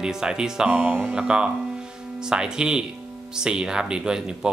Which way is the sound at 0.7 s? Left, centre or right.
Right.